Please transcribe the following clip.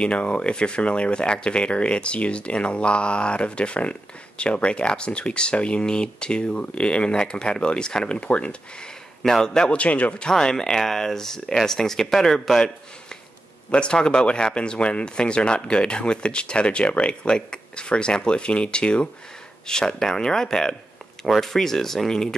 You know, if you're familiar with Activator, it's used in a lot of different jailbreak apps and tweaks, so you need to, I mean, that compatibility is kind of important. Now, that will change over time as things get better, but let's talk about what happens when things are not good with the Tethered Jailbreak. Like, for example, if you need to shut down your iPad, or it freezes and you need to